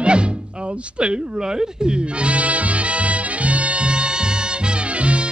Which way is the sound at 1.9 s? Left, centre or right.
Right.